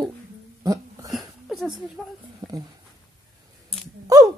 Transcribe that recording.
Oh.